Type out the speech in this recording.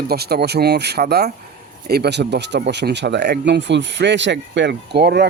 10টা পশম সাদা, এই পাশে 10টা পশম সাদা, একদম ফুল ফ্রেশ এক পেয়ার গররা।